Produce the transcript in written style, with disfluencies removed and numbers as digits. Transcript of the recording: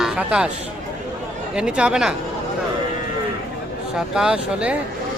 27, এর নিচে হবে না? 27 হলে।